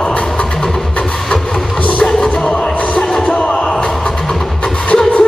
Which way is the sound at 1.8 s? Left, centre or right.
Left.